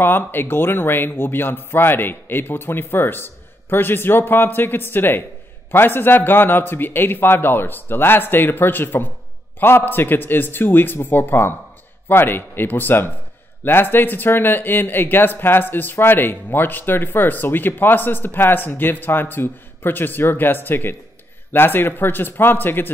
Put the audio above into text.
Prom, A Golden Rain will be on Friday, April 21st. Purchase your prom tickets today. Prices have gone up to be $85. The last day to purchase from prom tickets is 2 weeks before prom, Friday, April 7th. Last day to turn in a guest pass is Friday, March 31st, so we can process the pass and give time to purchase your guest ticket. Last day to purchase prom tickets